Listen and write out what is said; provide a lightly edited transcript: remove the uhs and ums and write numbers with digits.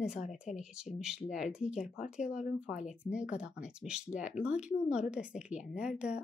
Nəzarəti ələ keçirmişdilər, digər partiyaların fəaliyyətini qadağan etmişdilər. Lakin onları dəstəkləyənlər də